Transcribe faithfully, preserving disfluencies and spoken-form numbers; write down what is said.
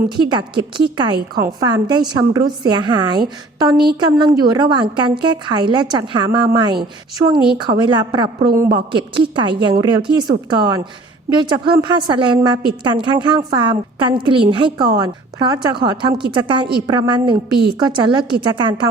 ที่ดักเก็บขี้ไก่ของฟาร์มได้ชำรุดเสียหาย ตอนนี้กำลังอยู่ระหว่างการแก้ไขและจัดหามาใหม่ ช่วงนี้ขอเวลาปรับปรุงบ่อเก็บขี้ไก่อย่างเร็วที่สุดก่อน โดยจะเพิ่มผ้าสแลนมาปิดกันข้างๆฟาร์ม กันกลิ่นให้ก่อน เพราะจะขอทำกิจการอีกประมาณหนึ่งปี ก็จะเลิกกิจการทำ